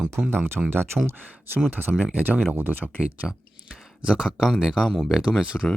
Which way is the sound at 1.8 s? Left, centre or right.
Right.